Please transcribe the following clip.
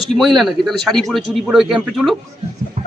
কি মহিলা নাকি? তাহলে শাড়ি পরে চুড়ি পরে ওই ক্যাম্পে চলুক।